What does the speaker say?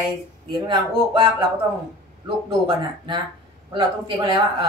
เสียงดังโวกวากเราก็ต้องลุกดูกันนะเพราะเราต้องเตรียมไว้แล้วว่า